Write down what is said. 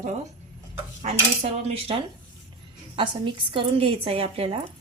आहोत आणि हे सर्व मिश्रण असं मिक्स करून घ्यायचं आहे आपल्याला.